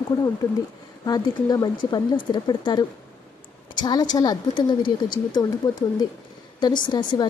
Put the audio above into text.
కూడా ఉంటుంది. ఆర్థికంగా మంచి పనిలో స్థిరపడతారు. చాలా చాలా అద్భుతంగా వీరి యొక్క జీవితం ఉండబోతుంది ధనుసు రాశి వారి.